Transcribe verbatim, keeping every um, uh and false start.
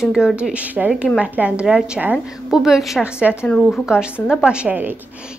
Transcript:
Gördüyü işləri qiymətləndirərkən bu böyük şəxsiyyətin ruhu qarşısında baş əyirik.